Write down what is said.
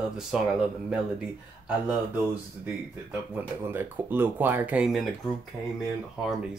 Love the song. I love the melody. I love those when the little choir came in, the group came in, the harmonies.